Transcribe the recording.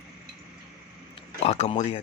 பார்க்கும் போது.